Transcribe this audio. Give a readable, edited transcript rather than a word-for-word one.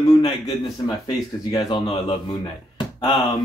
Moon Knight goodness in my face because you guys all know I love Moon Knight.